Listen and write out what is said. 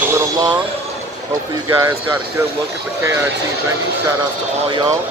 A little long. Hopefully you guys got a good look at the KIT venue. Shout outs to all y'all.